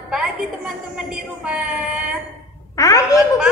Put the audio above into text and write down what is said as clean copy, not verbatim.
Pagi teman-teman di rumah. Pagi, Bu.